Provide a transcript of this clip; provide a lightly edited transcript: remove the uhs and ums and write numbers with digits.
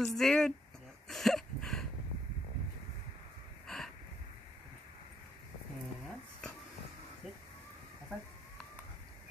Dude. Yep. Hands. Sit. High five.